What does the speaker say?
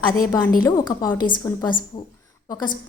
అదే బాండీలో ఒక పావు టీ స్పూన్ పసుపు, ఒక